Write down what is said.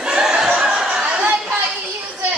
I like how you use it.